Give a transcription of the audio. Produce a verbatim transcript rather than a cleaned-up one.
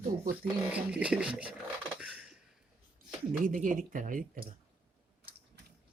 তো উপর থেকে নিচে আমি দেখি। দেখি দেখি, এদিক টাকা, এদিক টাকা।